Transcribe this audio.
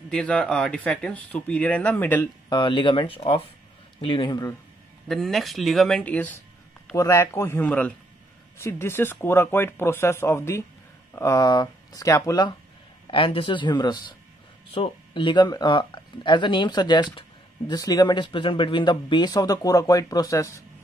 These are defect in superior and the middle ligaments of glenohumeral. The next ligament is coracohumeral. See, this is coracoid process of the scapula and this is humerus. So ligament, as the name suggests, this ligament is present between the base of the coracoid process.